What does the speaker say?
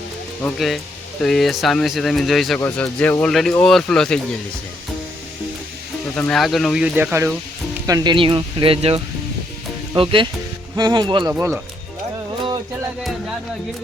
Okay, તો એ સામે છે, તમે જોઈ શકો છો, જે ઓલરેડી ઓવરફ્લો થઈ ગયેલી છે. તો તમને આગળનો વ્યૂ દેખાડું, કન્ટિન્યુ રહેજો. ઓકે, હું બોલો બોલો. ચલા ગયા.